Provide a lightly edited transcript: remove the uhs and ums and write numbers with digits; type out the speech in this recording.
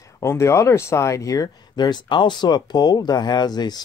On the other side here, there's also a pole that has a